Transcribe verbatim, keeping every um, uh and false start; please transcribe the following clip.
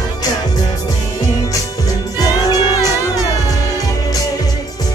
การแบบนี้มันแปลว่าอะไร